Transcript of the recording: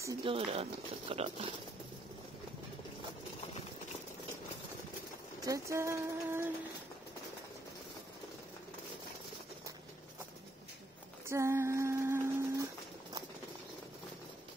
ス道路のところ。じゃじゃーん。じゃーん。